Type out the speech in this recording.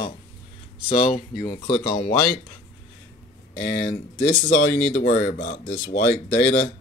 So you can click on wipe, and this is all you need to worry about, this wipe data.